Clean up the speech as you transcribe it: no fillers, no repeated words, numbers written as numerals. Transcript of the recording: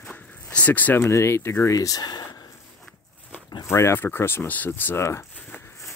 6, 7, and 8 degrees right after Christmas. It's